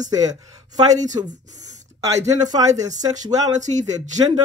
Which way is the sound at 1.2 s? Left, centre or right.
Right.